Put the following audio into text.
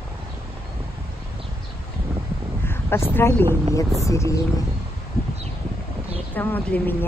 В Австралии нет сирени. Поэтому для меня